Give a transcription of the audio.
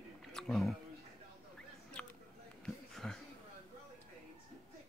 Well,